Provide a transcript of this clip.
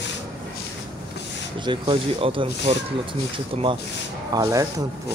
Jeżeli chodzi o ten port lotniczy, to ma ale ten